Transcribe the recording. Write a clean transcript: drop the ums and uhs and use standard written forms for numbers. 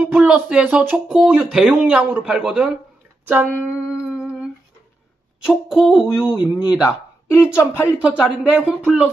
홈플러스에서 초코우유 대용량으로 팔거든. 짠! 초코우유입니다. 1.8리터짜리인데 홈플러스.